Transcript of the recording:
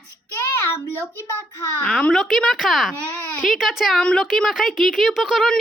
আজকে আমলকি মাখা। আমলকি মাখা? হ্যাঁ। ঠিক আছে, আমলকি মাখায় কি কি উপকরণ?